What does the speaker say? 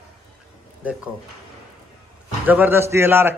देखो जबरदस्ती हिला रखी।